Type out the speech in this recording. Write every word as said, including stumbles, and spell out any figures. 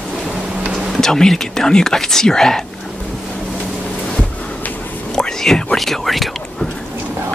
Tell me to get down. You, I can see your hat. Where's he at? Where'd he go? Where'd he go?